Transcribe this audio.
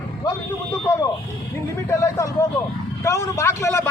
ಹೋಗು, ಇನ್ನು ಮುಂದಕ್ಕೆ ಹೋಗು. ನಿನ್ ಲಿಮಿಟ್ ಎಲ್ಲ ಐತೆ, ಅಲ್ಲಿ ಹೋಗು. ಟೌನ್ ಬಾಕ್ಲೆಲ್ಲ.